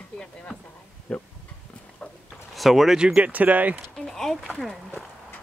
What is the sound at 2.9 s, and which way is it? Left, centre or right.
Speech, right.